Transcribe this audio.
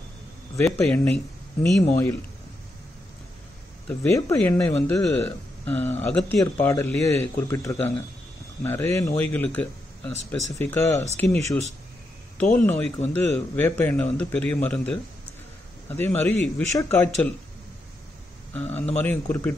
வேப்ப எண்ணெய், நீம் ஆயில். இந்த வேப்ப எண்ணெய் வந்து அகத்தியர் பாடல்லையே குறிப்பிட்டிருக்காங்க. நிறைய நோய்களுக்கு, ஸ்பெசிஃபிக்காக ஸ்கின் இஷ்யூஸ், தோல் நோய்க்கு வந்து வேப்ப எண்ணெய் வந்து பெரிய மருந்து. அதே மாதிரி விஷக்காய்ச்சல் அந்த மாதிரியும் குறிப்பிட்டு.